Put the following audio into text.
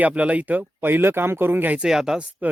आपल्याला इथं पहिलं काम करून घ्यायचं आहे आता.